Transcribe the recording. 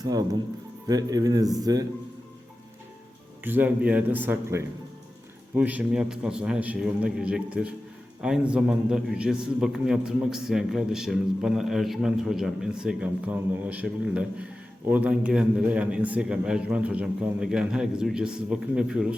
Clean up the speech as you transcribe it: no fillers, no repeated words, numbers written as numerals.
Alın ve evinizde güzel bir yerde saklayın. Bu işlemi yaptıktan sonra her şey yoluna girecektir. Aynı zamanda ücretsiz bakım yaptırmak isteyen kardeşlerimiz bana Ercüment Hocam Instagram kanalına ulaşabilirler. Oradan gelenlere, yani Instagram Ercüment Hocam kanalına gelen herkese ücretsiz bakım yapıyoruz.